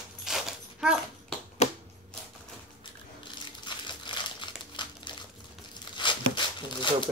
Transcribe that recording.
How? Just open.